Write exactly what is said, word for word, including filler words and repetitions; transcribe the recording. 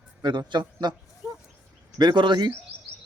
বের করো, চলো না, বের করো দেখি।